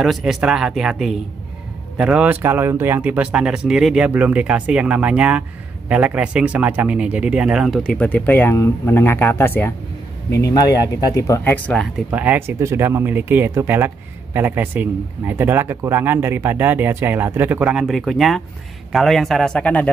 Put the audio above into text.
Harus ekstra hati-hati. Terus kalau untuk yang tipe standar sendiri dia belum dikasih yang namanya pelek racing semacam ini. Jadi dia adalah untuk tipe-tipe yang menengah ke atas ya. Minimal ya kita tipe X lah. Tipe X itu sudah memiliki yaitu pelek racing. Nah, itu adalah kekurangan daripada Daihatsu Ayla. Terus kekurangan berikutnya kalau yang saya rasakan adalah